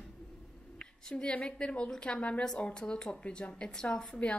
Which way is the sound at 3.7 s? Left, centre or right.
Centre.